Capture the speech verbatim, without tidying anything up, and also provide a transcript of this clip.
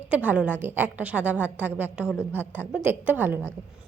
দেখতে ভালো লাগে। একটা সাদা ভাত থাকবে, একটা হলুদ ভাত থাকবে, দেখতে ভালো লাগে।